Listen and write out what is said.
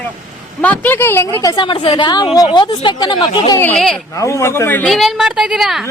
ಮಕ್ಳ ಕೈಲಿ ಹೆಂಗ್ರಿ ಕೆಲಸ ಮಾಡ್ಸಿದ್ರ? ಓದಿಸ್ಬೇಕು ತಾನೆ ಮಕ್ಳ ಕೈಯಲ್ಲಿ. ನಾವು ಮಾಡ್ತಾ. ನೀವೇನ್ ಮಾಡ್ತಾ ಇದ್ದೀರಾ?